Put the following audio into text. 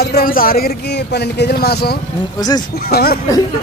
Friends, ఆరుగురికి 12 కేజీల మాంసం.